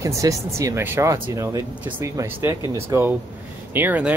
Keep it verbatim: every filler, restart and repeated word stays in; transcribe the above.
Consistency in my shots, you know, they just leave my stick and just go here and there.